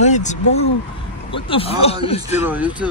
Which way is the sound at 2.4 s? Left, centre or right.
Centre.